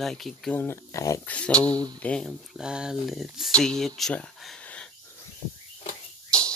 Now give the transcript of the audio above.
Like you're gonna act so damn fly. Let's see you try.